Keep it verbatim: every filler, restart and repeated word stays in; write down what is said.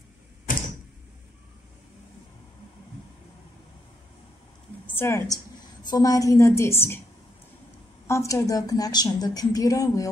Third, formatting the disk. After the connection, the computer will